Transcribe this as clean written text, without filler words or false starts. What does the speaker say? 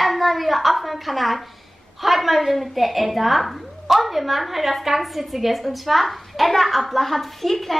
Einem neuen Video auf meinem Kanal. Heute mal wieder mit der Edda. Und wir machen heute was ganz Witziges. Und zwar, Eda Abla hat vier kleine